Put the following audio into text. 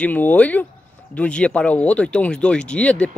De molho, de um dia para o outro, então uns 2 dias, depois.